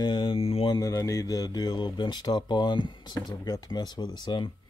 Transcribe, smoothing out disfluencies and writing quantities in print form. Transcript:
And one that I need to do a little bench top on since I've got to mess with it some.